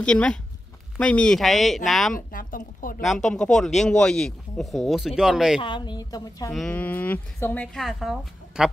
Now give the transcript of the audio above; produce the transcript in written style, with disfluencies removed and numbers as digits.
กินไหม ไม่มีใช้น้ำ น้ำต้มข้าวโพดด้วย น้ำต้มข้าวโพดเลี้ยงวัวอีก โอ้โห สุดยอดเลย ต้มเช้านี้ต้มเช้านี้ ส่งแม่ค้าเขา ครับ